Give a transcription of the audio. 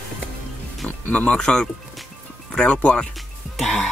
No, mä maksoin reilu puolet. Tää.